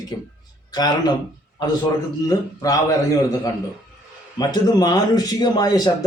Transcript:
കാരണം അത് സ്വർഗത്തിൽ നിന്ന് പ്രാവ് ഇറങ്ങി വരുന്നത് കണ്ടു. മറ്റൊന്ന് മാനുഷികമായ ശബ്ദം.